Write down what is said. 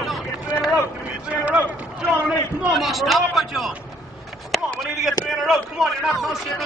Get three in a row. Can we get three in a row? John O'Neill, come on, man. Stop by John. Come on, we need to get three in a row. Come on, you're not concentrating.